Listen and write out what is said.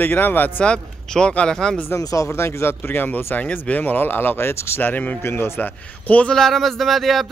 Telegram, WhatsApp, shu orqali ham bizni musofirdan kuzatib turgan bo'lsangiz, bemalol aloqaga chiqishlaring mumkin, do'stlar. Qo'zilarimiz nima deyapti?